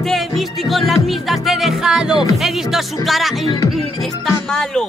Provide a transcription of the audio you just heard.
Te he visto y con las mismas te he dejado. He visto su cara y está malo.